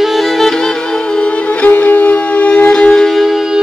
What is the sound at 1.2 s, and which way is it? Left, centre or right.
Music, left.